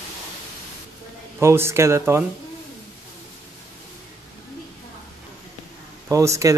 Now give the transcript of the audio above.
Pose skeleton. Pose skeleton.